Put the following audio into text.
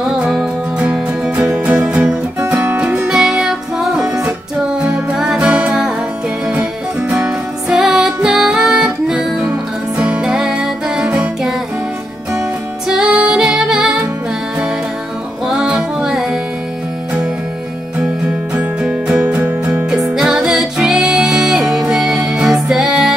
You may have closed the door, but I lock it. Said not now, I'll say never again. Turn your back, but I'll walk away. 'Cause now the dream is dead.